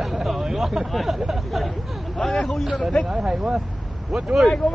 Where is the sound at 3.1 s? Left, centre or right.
Right.